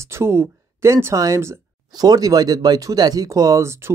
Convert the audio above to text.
2, then times 4 divided by 2, that equals 2.